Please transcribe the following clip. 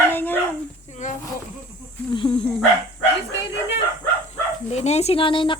Nanay ngayon. Nga po. Miss kay Rina. Hindi na yan si nanay.